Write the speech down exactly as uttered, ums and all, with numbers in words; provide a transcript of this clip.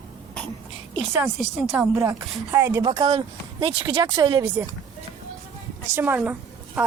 İki tane seçtin, tamam bırak. Haydi bakalım ne çıkacak, söyle bize. Şımarma.